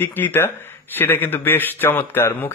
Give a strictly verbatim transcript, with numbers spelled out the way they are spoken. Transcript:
টিকলিটা সেটা কিন্তু বেশ চমৎকার। মুখে।